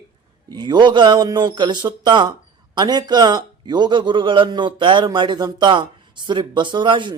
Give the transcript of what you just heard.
ಯೋಗವನ್ನು ಕಲಿಸುತ್ತಾ ಅನೇಕ ಯೋಗ ಗುರುಗಳನ್ನು ತಯಾರು ಮಾಡಿದಂಥ ಶ್ರೀ ಬಸವರಾಜ್.